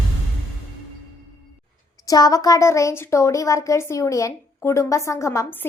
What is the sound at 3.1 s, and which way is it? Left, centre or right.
A woman's voice, left.